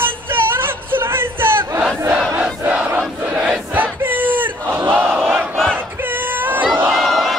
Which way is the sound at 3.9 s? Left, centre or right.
Right.